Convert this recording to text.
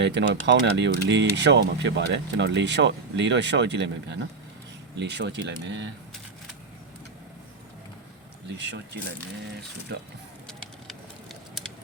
ကျွန်တော်ဖောင်းနေတာလေးကိုလေလျှော့မှာဖြစ်ပါတယ်ကျွန်တော်လေလျှော့လေတော့လျှော့ကြည့်လိုက်မယ်ဗျာနော်လေလျှော့ကြည့်လိုက်မယ်လေလျှော့ကြည့်လိုက်မယ်ဆိုတော့။